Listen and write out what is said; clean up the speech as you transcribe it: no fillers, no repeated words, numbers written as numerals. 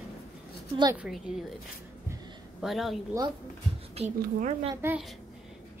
I'd like for you to do it. But all you love people who aren't MatPat,